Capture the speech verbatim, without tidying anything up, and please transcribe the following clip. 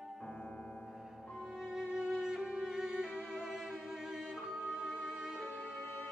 (no speech)